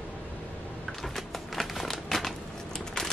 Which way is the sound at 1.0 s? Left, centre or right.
Centre.